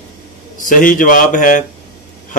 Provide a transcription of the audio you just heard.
सही जवाब है।